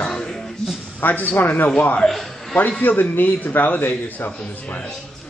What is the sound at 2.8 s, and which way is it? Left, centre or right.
A man's voice, left.